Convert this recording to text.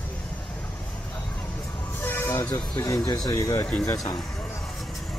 然后这附近就是一个停车场。